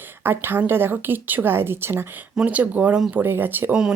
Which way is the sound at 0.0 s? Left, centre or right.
Right.